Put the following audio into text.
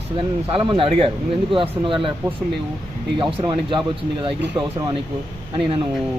అని చాలామంది అడిగారు. నువ్వు ఎందుకు రాస్తున్నావు, అలా పోస్టులు లేవు, నీకు అవసరం అని జాబ్ వచ్చింది కదా, ఈ గ్రూప్ అవసరమా నీకు అని నన్ను.